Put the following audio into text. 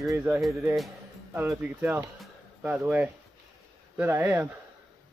Degrees out here today. I don't know if you can tell, by the way, that I am.